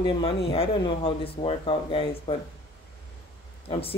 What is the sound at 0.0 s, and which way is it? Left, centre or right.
Speech, left.